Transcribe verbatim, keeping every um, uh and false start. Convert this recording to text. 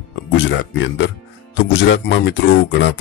ગુજરાતની અંદર. તો ગુજરાતમાં મિત્રો ઘણા.